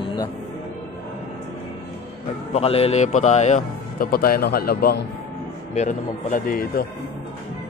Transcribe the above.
Na. Nagpakalele pa tayo. Ito pa tayo ng halabang. Meron naman pala dito.